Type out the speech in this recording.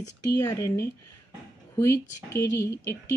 tRNA which carry.